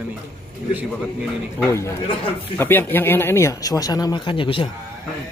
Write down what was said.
Nih, juicy banget ini nih. Oh iya. Tapi yang enak ini ya suasana makannya, Gus ya.